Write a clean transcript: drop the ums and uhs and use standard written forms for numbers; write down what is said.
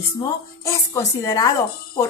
Es considerado por